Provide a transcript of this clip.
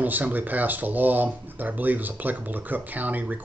Assembly passed a law that I believe is applicable to Cook County.